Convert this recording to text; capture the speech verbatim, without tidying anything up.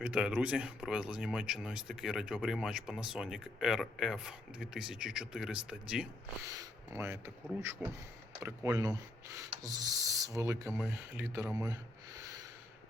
Вітаю, друзі! Привезли з Німеччини ось такий радіоприймач Panasonic R F дві тисячі чотириста D. Має таку ручку, прикольно, з великими літерами.